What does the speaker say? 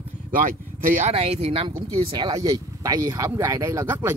Rồi thì ở đây thì Nam cũng chia sẻ là gì, tại vì hổm rày đây là rất là